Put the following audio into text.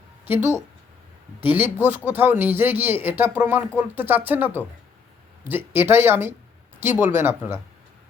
কিন্তু দিলীপ ঘোষ কোথাও নিজে গিয়ে এটা প্রমাণ করতে চাচ্ছেন না তো যে এটাই আমি? কি বলবেন আপনারা?